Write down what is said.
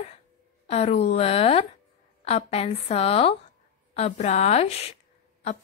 A ruler, a pencil, a brush, a